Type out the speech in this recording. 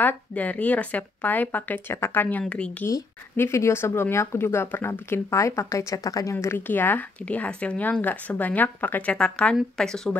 Dari resep pai pakai cetakan yang gerigi. Di video sebelumnya aku juga pernah bikin pai pakai cetakan yang gerigi ya. Jadi hasilnya nggak sebanyak pakai cetakan pai susu.